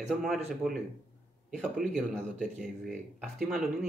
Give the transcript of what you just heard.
Εδώ μου άρεσε πολύ. Είχα πολύ καιρό να δω τέτοια EVA. Αυτή μάλλον είναι.